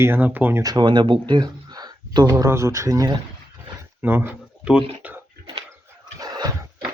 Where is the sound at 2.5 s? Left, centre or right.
Right.